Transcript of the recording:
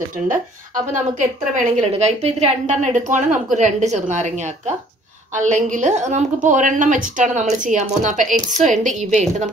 അപ്പോൾ നമുക്ക് എത്ര വേണമെങ്കിലും എടുക്കാം. ഇപ്പോൾ ഇത് രണ്ടെണ്ണം എടുക്കുവാണെങ്കിൽ നമുക്ക് രണ്ട് ചെറുനാരങ്ങ ആക്കാം. അല്ലെങ്കിൽ നമുക്കിപ്പോൾ ഒരെണ്ണം വെച്ചിട്ടാണ് നമ്മൾ ചെയ്യാൻ പോകുന്നത്. അപ്പോൾ എക്സോ ഉണ്ട് ഇവയുണ്ട്. നമുക്ക്.